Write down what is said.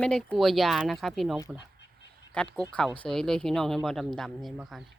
ไม่ได้กลัวยานะคะ พี่น้องพุ่นน่ะ กัดกกเข่าเสยเลยพี่น้องเห็นบ่ดำๆเห็นบ่คะ